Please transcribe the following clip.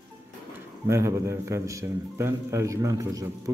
Merhaba değerli kardeşlerim, ben Ercüment Hoca.